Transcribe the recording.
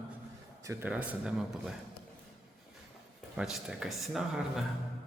Цю терасу, де ми були. Бачите, яка стіна гарна.